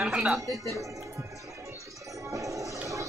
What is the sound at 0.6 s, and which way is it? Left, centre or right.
Music, right.